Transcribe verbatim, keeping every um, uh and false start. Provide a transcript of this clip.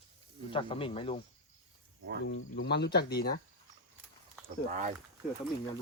รู้จักสมิงไหมลุง ลุงลุงมันรู้จักดีนะ สบาย เสือสมิงเนี่ย